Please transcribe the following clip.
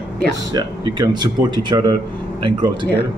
Yeah. You can support each other and grow together.